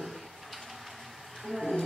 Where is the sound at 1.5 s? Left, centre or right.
Centre.